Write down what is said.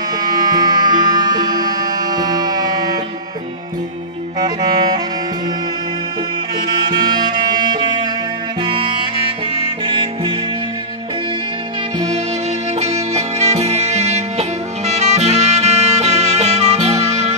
(no speech)